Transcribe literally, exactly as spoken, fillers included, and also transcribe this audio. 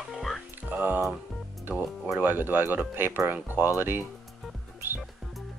Um, do, where do I go? Do I go to paper and quality? Oops.